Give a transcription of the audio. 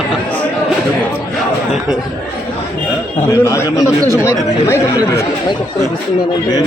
నాకన్నా నువ్వు చెప్తే బాగుంటుంది. మైక్ ఒక్కరే తీసుకున్నానంటే. నేను.